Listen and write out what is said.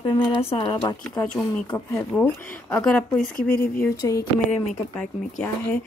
पे मेरा सारा बाकी का जो मेकअप है वो, अगर आपको इसकी भी रिव्यू चाहिए कि मेरे मेकअप बैग में क्या है।